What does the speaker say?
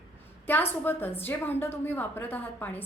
त्यासोबतच जे भांडं तुम्ही वापरत आहात पाणी.